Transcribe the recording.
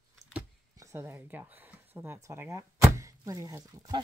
So there you go. So that's what I got. Anybody has any questions?